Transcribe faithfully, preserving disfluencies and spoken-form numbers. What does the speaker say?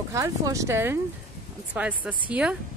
Lokal vorstellen. Und zwar ist das hier.